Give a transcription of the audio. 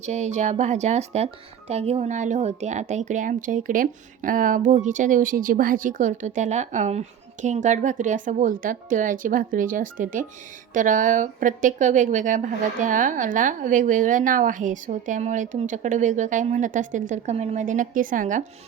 ज्या भाज्या असतात त्या घेऊन आले होते. आता इकडे आमच्या इकडे भोगीच्या दिवशी जी भाजी करतो त्याला खेंगाट भाकरी असं बोलतात, तिळाची भाकरी जी असते ते. तर प्रत्येक वेगवेगळ्या भागात त्याला वेगवेगळं नाव आहे. सो त्यामुळे तुमच्याकडे वेगळं काय म्हणत असतील तर कमेंटमध्ये नक्की सांगा.